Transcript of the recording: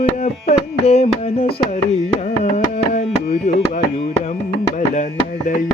ഗുരുവായൂരപ്പന്റെ മനസ്സറിയാൻ ഗുരുവായൂരമ്പല നടയിൽ.